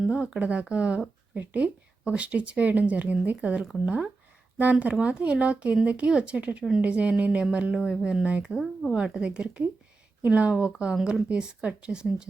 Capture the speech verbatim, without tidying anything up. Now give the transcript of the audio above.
అక్కడ దాకా పెట్టి ఒక స్టిచ్ వేయడం జరిగింది కదలకుండా. దాని తర్వాత ఇలా కిందకి వచ్చేటటువంటి డిజైన్ నెమళ్ళు ఇవి ఉన్నాయి కదా, వాటి దగ్గరికి ఇలా ఒక అంగుళం పీస్ కట్ చేసి ఉంచాను.